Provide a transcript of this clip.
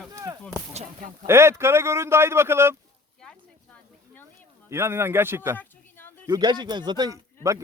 Evet, kara göründü, haydi bakalım. Gerçekten mi? İnanayım mı? İnan inan gerçekten. Çok inandırıcı. Yok gerçekten zaten bak.